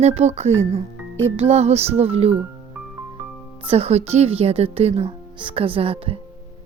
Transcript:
Не покину і благословлю. Це хотів я, дитино, сказати.